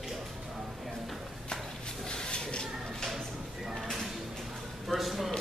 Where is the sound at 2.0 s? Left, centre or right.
Left.